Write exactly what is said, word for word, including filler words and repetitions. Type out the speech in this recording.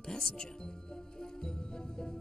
Passenger.